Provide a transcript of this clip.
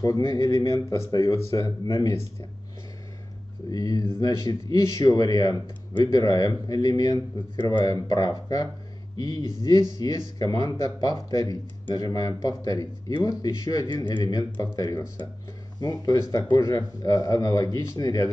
Исходный элемент остается на месте. И, значит, еще вариант. Выбираем элемент, открываем правка. И здесь есть команда «Повторить». Нажимаем «Повторить». И вот еще один элемент повторился. Ну, то есть такой же аналогичный рядом.